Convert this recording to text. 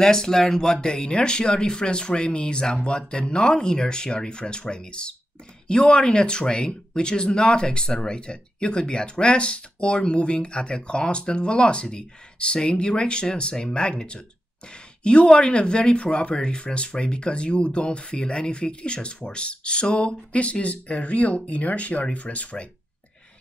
Let's learn what the inertia reference frame is and what the non-inertia reference frame is. You are in a train which is not accelerated. You could be at rest or moving at a constant velocity, same direction, same magnitude. You are in a very proper reference frame because you don't feel any fictitious force. So this is a real inertia reference frame.